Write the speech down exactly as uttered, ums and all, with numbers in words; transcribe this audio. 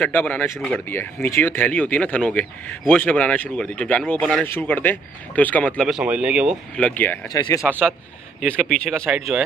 चड्डा बनाना शुरू कर दिया है। नीचे जो थैली होती है ना थनों के, वो इसने बनाना शुरू कर दी। जब जानवर वो बनाना शुरू कर दे तो इसका मतलब है समझ लें कि वो लग गया है। अच्छा, इसके साथ साथ ये इसके पीछे का साइड जो है।